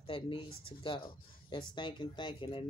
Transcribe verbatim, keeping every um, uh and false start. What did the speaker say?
That needs to go. That stinking thinking that